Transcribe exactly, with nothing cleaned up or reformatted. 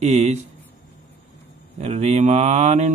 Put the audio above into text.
Is Riemann.